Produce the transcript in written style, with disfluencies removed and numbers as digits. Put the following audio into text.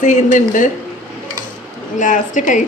ചെയ്യുന്നുണ്ട്. ലാസ്റ്റ്.